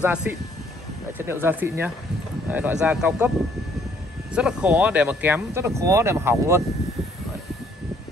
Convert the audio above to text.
Da xịn. Đấy, chất liệu da xịn nhá. Đấy, loại da cao cấp, rất là khó để mà kém, rất là khó để mà hỏng luôn. Đấy.